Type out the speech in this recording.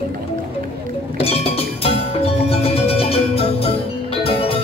(no speech)